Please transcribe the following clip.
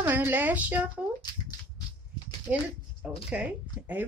Last shuffle. Okay.